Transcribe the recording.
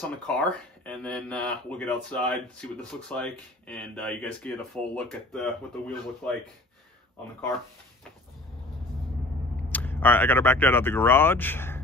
On the car, and then we'll get outside, see what this looks like, and you guys get a full look at what the wheels look like on the car. All right, I got her back out of the garage.